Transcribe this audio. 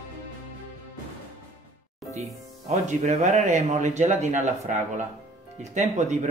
Tutti. Oggi prepareremo le gelatine alla fragola. Il tempo di